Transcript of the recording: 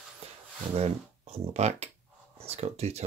And then on the back, it's got details.